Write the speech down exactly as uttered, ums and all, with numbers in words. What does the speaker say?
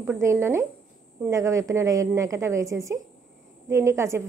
ఇప్పుడు దీనిలోనే ఇందాక వేపిన రొయ్యలు ఉన్నాయి కదా, వేసేసి దీన్ని కాసేపు.